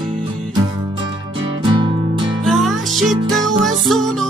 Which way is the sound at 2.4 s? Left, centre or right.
Centre.